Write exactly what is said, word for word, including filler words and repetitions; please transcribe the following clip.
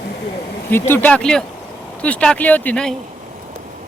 ही तू टाकली, तूच टाकली होती ना ही?